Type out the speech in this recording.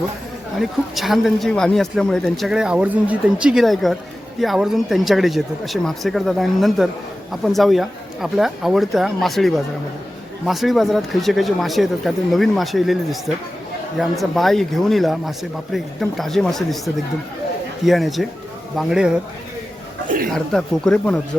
आणि खूप छान त्यांची वाणी असल्यामुळे त्यांच्याकडे आवर्जून जी त्यांची गिरायकत ती आवर्जून त्यांच्याकडेच येतात. असे म्हापसेकर दादा. आणि नंतर आपण जाऊया आपल्या आवडत्या मासळी बाजारामध्ये. मासळी बाजारात खयचे खयचे मासे येतात, काहीतरी नवीन मासे येलेले दिसतात. हे आमचा बाय घेऊन येला मासे. बापरे, एकदम ताजे मासे दिसतात एकदम. तियाण्याचे बांगडे आहेत, अर्धा कोकरे पण आहेत.